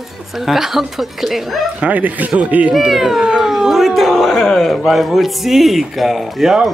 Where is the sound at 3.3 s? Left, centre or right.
Centre.